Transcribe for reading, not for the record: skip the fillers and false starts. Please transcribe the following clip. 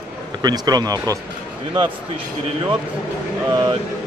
Такой нескромный вопрос. 12 тысяч перелет.